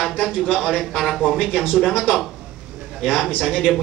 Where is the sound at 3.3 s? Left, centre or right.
Right.